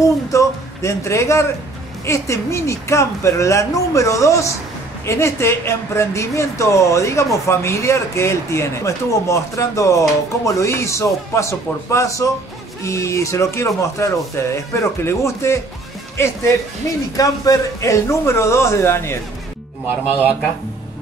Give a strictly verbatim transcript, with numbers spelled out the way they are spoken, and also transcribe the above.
Punto de entregar este mini camper, la número dos, en este emprendimiento, digamos, familiar que él tiene. Me estuvo mostrando cómo lo hizo paso por paso y se lo quiero mostrar a ustedes. Espero que les guste este mini camper, el número dos de Daniel. Hemos armado acá.